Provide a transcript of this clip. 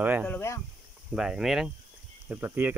Vean. Que lo vean. Vaya, miren el platillo.